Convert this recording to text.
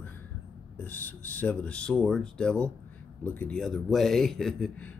This Seven of Swords, Devil, looking the other way.